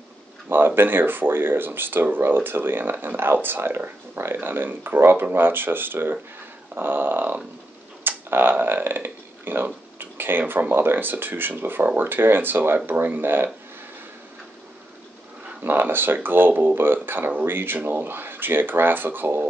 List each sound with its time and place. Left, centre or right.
0.5 s speech: right
9.9 s a sound: right
10.7 s speech: right
15.6 s speech: right